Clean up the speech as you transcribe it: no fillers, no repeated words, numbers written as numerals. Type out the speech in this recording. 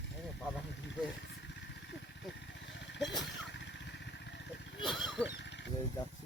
বাদাম যাচ্ছি।